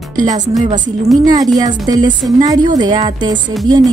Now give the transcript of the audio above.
Las nuevas iluminarias del escenario de Ate se vienen.